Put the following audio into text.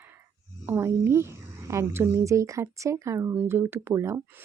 হয়নি, একজন নিজেই খাচ্ছে, কারণ যেহেতু পোলাও।